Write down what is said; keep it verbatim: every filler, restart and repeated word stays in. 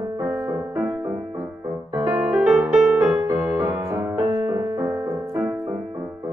(no speech)